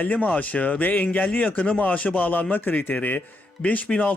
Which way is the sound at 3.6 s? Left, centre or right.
Left.